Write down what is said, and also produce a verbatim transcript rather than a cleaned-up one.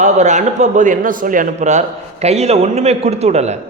அவர் அனுப்பும் போது என்ன சொல்லி அனுப்புறார்? கையில் ஒன்றுமே கொடுத்து விடலை.